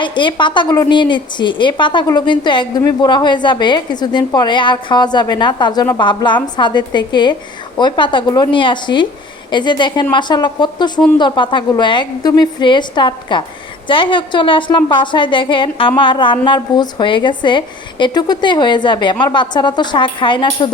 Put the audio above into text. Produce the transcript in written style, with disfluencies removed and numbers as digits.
এই পাতাগুলো নিয়ে নিচ্ছি। এই পাতাগুলো কিন্তু একদমই বুড়া হয়ে যাবে কিছুদিন পরে, আর খাওয়া যাবে না। তার জন্য ভাবলাম ছাদের থেকে ওই পাতাগুলো নিয়ে আসি। এই যে দেখেন মাশাআল্লাহ কত সুন্দর পাতাগুলো, একদমই ফ্রেশ টাটকা। যাই হোক, চলে আসলাম বাসায়। দেখেন আমার রান্নার বুঝ হয়ে গেছে, এটুকুতেই হয়ে যাবে। আমার বাচ্চারা তো শাক খায় না শুধু।